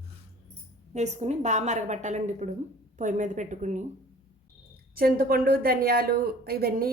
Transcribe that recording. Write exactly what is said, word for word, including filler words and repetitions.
వేసుకుని బాగా మరగబట్టాలండి. ఇప్పుడు పొయ్యి మీద పెట్టుకుని చింతపండు, ధనియాలు ఇవన్నీ.